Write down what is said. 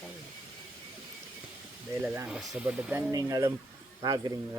வேலை தான் கஷ்டப்பட்டு தான் நீங்களும் பார்க்குறீங்க.